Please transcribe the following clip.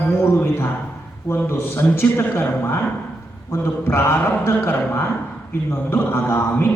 ಮೂರು ವಿಧ. ಒಂದು ಸಂಚಿತ ಕರ್ಮ, ಒಂದು ಪ್ರಾರಬ್ಧ ಕರ್ಮ, ಇನ್ನೊಂದು ಆಗಾಮಿ.